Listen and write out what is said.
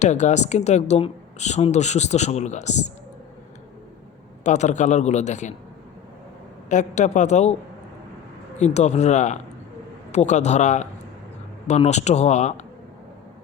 একটা গাছ কিন্তু একদম সুন্দর সুস্থ সবল গাছ। পাতার কালারগুলো দেখেন, একটা পাতাও কিন্তু আপনারা পোকা ধরা বা নষ্ট হওয়া।